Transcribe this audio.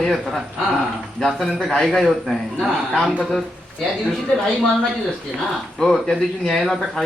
हे होतं ना. हा. जास्त नंतर घाई घाई होत नाही. नाही. काम कसं त्या दिवशी तर घाई मरणाचीच असते ना. हो, त्या दिवशी न्यायला तर.